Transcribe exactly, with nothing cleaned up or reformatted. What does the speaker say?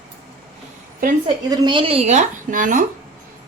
Friends, ಇದ್ರ ಮೇಲೆ ಈಗ ನಾನು.